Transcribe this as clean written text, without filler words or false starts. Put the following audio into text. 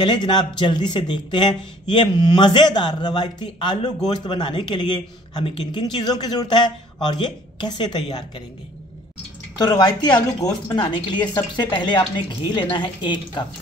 चलिए जनाब जल्दी से देखते हैं ये मज़ेदार रवायती आलू गोश्त बनाने के लिए हमें किन किन चीज़ों की ज़रूरत है और ये कैसे तैयार करेंगे। तो रवायती आलू गोश्त बनाने के लिए सबसे पहले आपने घी लेना है 1 कप।